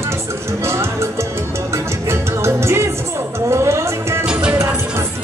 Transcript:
Disco!